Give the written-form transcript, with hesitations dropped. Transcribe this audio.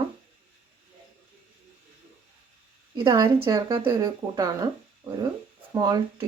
ഇതാരും ചേർക്കാത്ത ഒരു കൂട്ടാണ്. ഒരു സ്മോൾ.